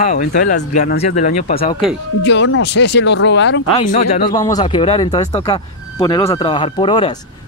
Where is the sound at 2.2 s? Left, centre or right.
Left.